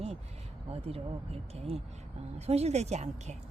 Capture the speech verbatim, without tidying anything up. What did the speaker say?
어디로 그렇게 어, 손실되지 않게.